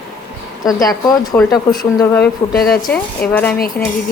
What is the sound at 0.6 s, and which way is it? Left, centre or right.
Speech, centre.